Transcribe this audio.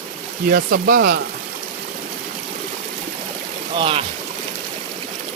เกียร์สบ้า